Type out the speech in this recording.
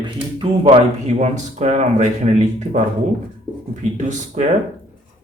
V2 by V1 square আমরা এখানে লিখতে পারবো V2 square.